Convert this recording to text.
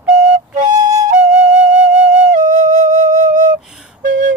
(no speech)